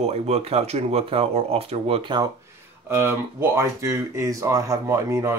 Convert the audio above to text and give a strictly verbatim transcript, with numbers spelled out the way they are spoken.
A workout, during a workout, or after a workout. Um, what I do is I have my amino.